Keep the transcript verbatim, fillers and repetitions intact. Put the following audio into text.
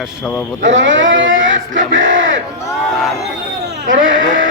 সভাপতি হাফেজ রবিউল ইসলাম তার।